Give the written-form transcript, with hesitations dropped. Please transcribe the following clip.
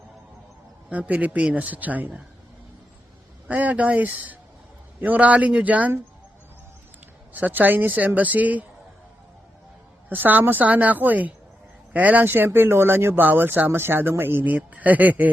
Ng Pilipinas sa China. Kaya guys, yung rally nyo dyan, sa Chinese Embassy, sasama sana ako eh. Kaya lang siyempre lola nyo bawal sa masyadong mainit.